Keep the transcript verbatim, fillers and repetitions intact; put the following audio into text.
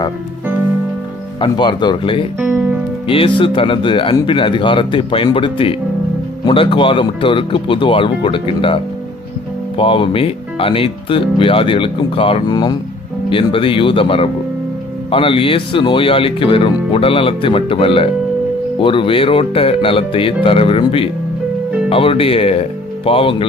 அன்பார்ந்தவர்களே, இயேசு தனது அன்பின் அதிகாரத்தை பயன்படுத்தி முடக்குவாதமுற்றவருக்கு புது வாழ்வு கொடுக்கின்றார். பாவமே அனைத்து வியாதிகளுக்கும் காரணம் என்பது யூத மரபு. ஆனால் இயேசு நோயாளிக்கு வெறும் உடல் நலத்தை மட்டுமல்ல, ஒரு வேரோட்ட நலத்தையே தர விரும்பி அவருடைய பாவங்களை.